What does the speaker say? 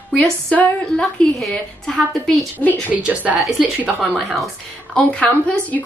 We are so lucky here to have the beach literally just there. It's literally behind my house. On campus, you